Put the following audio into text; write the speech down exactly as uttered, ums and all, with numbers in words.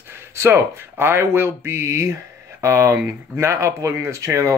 So I will be um, not uploading this channel.